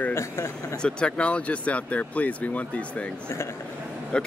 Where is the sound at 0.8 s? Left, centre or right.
Centre.